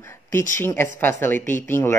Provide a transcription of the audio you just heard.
Teaching is facilitating learning.